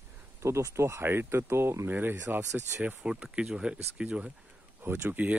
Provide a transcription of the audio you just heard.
तो दोस्तों हाइट तो मेरे हिसाब से 6 फुट की जो है इसकी जो है हो चुकी है।